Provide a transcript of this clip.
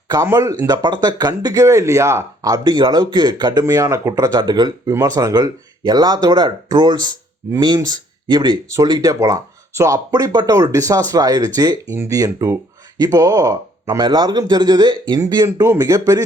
கமல் இந்த படத்தை கண்டுக்கவே இல்லையா அப்படிங்கிற அளவுக்கு கடுமையான குற்றச்சாட்டுகள், விமர்சனங்கள், எல்லாத்த விட ட்ரோல்ஸ், மீம்ஸ் இப்படி சொல்லிக்கிட்டே போகலாம். ஸோ அப்படிப்பட்ட ஒரு டிசாஸ்டர் ஆயிடுச்சு இந்தியன் 2. இப்போது நம்ம எல்லாருக்கும் தெரிஞ்சது, இந்தியன் 2 மிகப்பெரிய